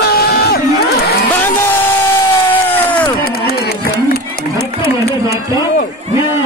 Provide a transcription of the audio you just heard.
झट्ट।